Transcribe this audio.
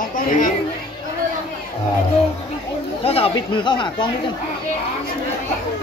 เจ้าสาวบิดมือเข้าหากล้องนิดนึง